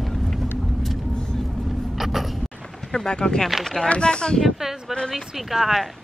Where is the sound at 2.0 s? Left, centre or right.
Centre.